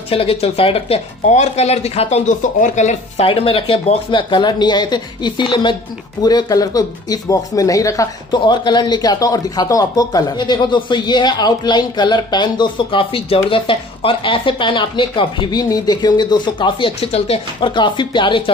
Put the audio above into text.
अच्छे लगे, चल साइड रखते हैं। और कलर दिखाता हूं दोस्तों, और कलर साइड में रखे हैं, बॉक्स में कलर नहीं आए थे इसीलिए मैं पूरे कलर को इस बॉक्स में नहीं रखा, तो और कलर लेके आता हूं और दिखाता हूं आपको कलर। ये देखो दोस्तों, ये है outline colour pen दोस्तों, काफी जबरदस्त है और ऐसे पेन आपने कभी भी नहीं देखे होंगे दोस्तों, काफी अच्छे चलते हैं और काफी प्यारे।